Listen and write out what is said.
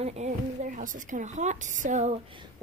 And their house is kind of hot, so.